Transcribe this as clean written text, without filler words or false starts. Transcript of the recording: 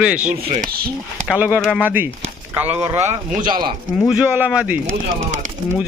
Fresh. Full fresh. কালো গররা মাদি। কালো গররা মুজালা। মুজোওয়ালা মাদি। মুজালা।